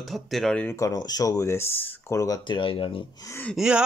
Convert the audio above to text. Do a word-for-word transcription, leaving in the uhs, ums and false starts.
立ってられるかの勝負です。転がってる間に。いや。